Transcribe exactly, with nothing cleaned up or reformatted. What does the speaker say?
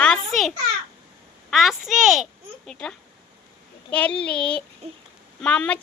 ఆసి ఆసి ఇట్రా వెళ్ళి మా అమ్మ.